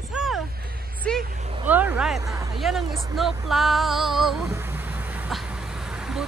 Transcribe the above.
See? Alright. Ayan ang snowplow.